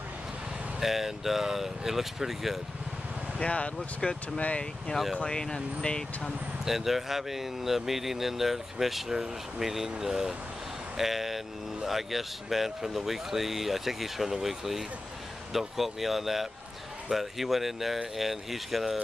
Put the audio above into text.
And it looks pretty good. Yeah, it looks good to me, you know, clean and neat. And they're having a meeting in there, the commissioners meeting, and I guess the man from the Weekly, I think he's from the Weekly, don't quote me on that, but he went in there and he's gonna